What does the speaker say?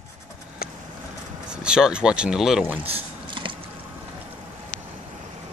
So the shark's watching the little ones.